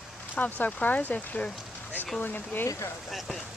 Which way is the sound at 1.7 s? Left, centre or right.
Left.